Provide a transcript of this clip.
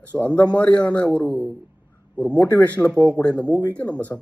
So அந்த மாதிரியான ஒரு மோட்டிவேஷனில் போகக்கூடிய இந்த மூவிக்கு நம்ம.